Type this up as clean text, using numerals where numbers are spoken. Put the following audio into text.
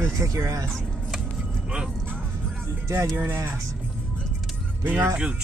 Kick your ass. What? Dad, you're an ass. You're a gooch.